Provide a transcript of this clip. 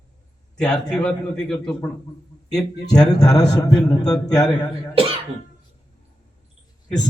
ત્યારથી વાત નથી કરતો, પણ એ જ્યારે ધારાસભ્ય નહોતા ત્યારે કે.